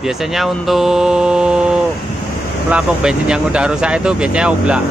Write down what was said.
Biasanya untuk pelampung bensin yang udah rusak itu biasanya oblak.